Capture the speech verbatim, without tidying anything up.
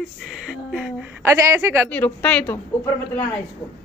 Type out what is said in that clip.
अच्छा, ऐसे कर। नहीं रुकता है तो। ऊपर मत लाना इसको।